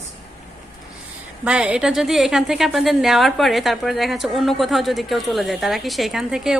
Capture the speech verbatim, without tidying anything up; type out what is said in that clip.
ভাই, এটা যদি এখান থেকে আপনাদের নেওয়ার পরে তারপরে দেখা যাচ্ছে অন্য কোথাও যদি কেউ চলে যায়, তারা কি সেখান থেকে?